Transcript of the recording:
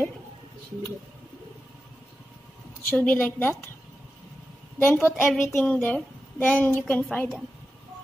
Should be like that. Then put everything there. Then you can fry them.